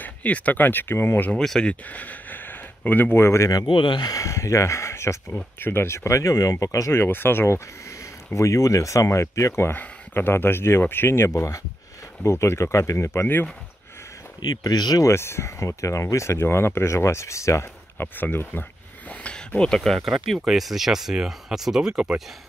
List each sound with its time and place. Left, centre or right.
0.0 s speech: left
1.3 s speech: centre; by 3.5 s left
3.6 s speech: left
4.1 s speech: left
6.9 s speech: left
9.7 s speech: left
14.4 s speech: left
15.0 s speech: left
18.0 s speech: left; by 22.2 s centre